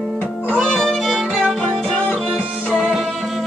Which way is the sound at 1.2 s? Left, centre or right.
Centre.